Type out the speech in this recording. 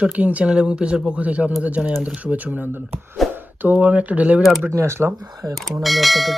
King channel এবং পেজের পক্ষ থেকে আপনাদের জানাই আন্তরিক শুভেচ্ছা অভিনন্দন। তো আমি একটা ডেলিভারি আপডেট নিয়ে আসলাম। এখন আমি আপনাদেরকে